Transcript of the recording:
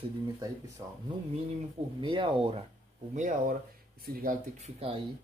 Procedimento aí, pessoal, no mínimo por meia hora. Por meia hora, esses galhos tem que ficar aí.